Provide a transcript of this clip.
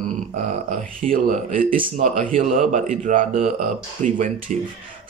A healer. It's not a healer, but it rather a preventive.